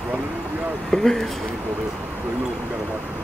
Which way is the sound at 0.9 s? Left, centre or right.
Centre.